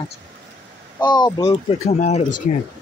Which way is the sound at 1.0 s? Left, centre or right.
Centre.